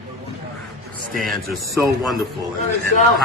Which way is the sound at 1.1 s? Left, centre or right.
Right.